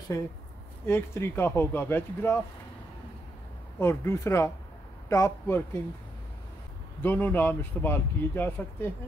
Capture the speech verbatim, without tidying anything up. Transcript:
से एक तरीका होगा वेज ग्राफ्ट और दूसरा टॉप वर्किंग, दोनों नाम इस्तेमाल किए जा सकते हैं।